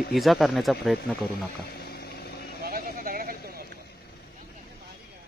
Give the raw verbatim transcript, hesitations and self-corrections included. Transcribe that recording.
इजा करण्याचा प्रयत्न करू नका.